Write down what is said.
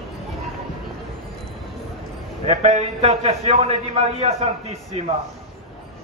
E per intercessione di Maria Santissima.